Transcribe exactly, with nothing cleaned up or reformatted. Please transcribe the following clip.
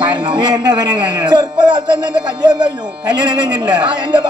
നീ എന്താ വരാൻ കാരണം? ചെറുപ്പകാലത്ത് തന്നെ എന്റെ കല്യാണം കഴിഞ്ഞു. കല്യാണം കഴിഞ്ഞില്ല. ആ എന്റെ.